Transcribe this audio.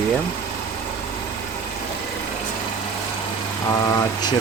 А